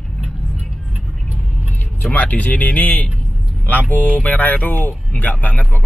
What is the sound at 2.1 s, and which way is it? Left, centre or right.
Speech, left.